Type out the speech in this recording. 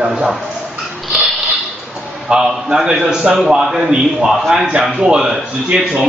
效果。好，那个就升华跟凝华，刚才讲过了，直接从。